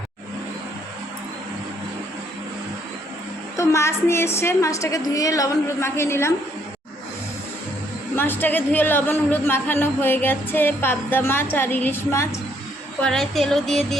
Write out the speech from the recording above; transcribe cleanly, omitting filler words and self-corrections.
তো মাছ নিয়ে এসছে, মাছটাকে ধুয়ে লবণ হলুদ মাখিয়ে নিলাম। মাছটাকে ধুয়ে লবণ হলুদ মাখানো হয়ে গেছে। পাবদা মাছ আর ইলিশ মাছ। কড়াই তেলও দিয়ে।